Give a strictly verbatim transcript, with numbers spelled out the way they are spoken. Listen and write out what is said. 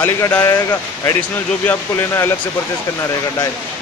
जाली का डाई आएगा, एडिशनल जो भी आपको लेना है अलग से परचेज करना रहेगा डाई।